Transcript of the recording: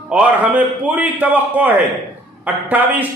और हमें पूरी तवक्को है 28।